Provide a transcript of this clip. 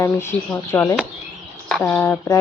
নিরামিষই চলে। তা প্রায়।